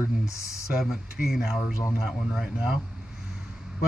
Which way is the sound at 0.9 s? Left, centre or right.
Centre.